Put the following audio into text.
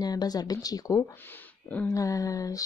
بازار بنتيكو.